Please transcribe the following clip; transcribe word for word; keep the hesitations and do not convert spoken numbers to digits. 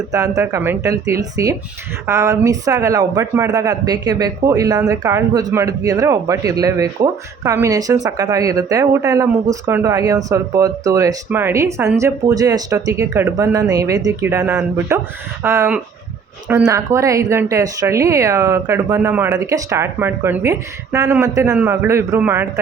ಅಂತ ಕಮೆಂಟಲ್ಲಿ ತಿಳಿಸಿ. ಮಿಸ್ ಆಗಲ್ಲ. ಒಬ್ಬಟ್ಟು ಮಾಡಿದಾಗ ಅದು ಬೇಕೇ ಬೇಕು, ಇಲ್ಲಾಂದರೆ ಕಾಳು ಗೊಜ್ಜು ಮಾಡಿದ್ವಿ ಅಂದರೆ ಒಬ್ಬಟ್ಟು ಇರಲೇಬೇಕು. ಕಾಂಬಿನೇಷನ್ ಸಖತ್ತಾಗಿರುತ್ತೆ. ಊಟ ಎಲ್ಲ ಮುಗಿಸ್ಕೊಂಡು ಹಾಗೆ ಒಂದು ಸ್ವಲ್ಪ ಹೊತ್ತು ರೆಸ್ಟ್ ಮಾಡಿ ಸಂಜೆ ಪೂಜೆ ಅಷ್ಟೊತ್ತಿಗೆ ಕಡುಬನ್ನು ನೈವೇದ್ಯಕ್ಕೆ ಇಡೋಣ ಅಂದ್ಬಿಟ್ಟು ಒಂದು ನಾಲ್ಕೂವರೆ ಐದು ಗಂಟೆ ಅಷ್ಟರಲ್ಲಿ ಕಡುಬನ್ನು ಮಾಡೋದಕ್ಕೆ ಸ್ಟಾರ್ಟ್ ಮಾಡ್ಕೊಂಡ್ವಿ. ನಾನು ಮತ್ತು ನನ್ನ ಮಗಳು ಇಬ್ಬರು ಮಾಡ್ತಾ.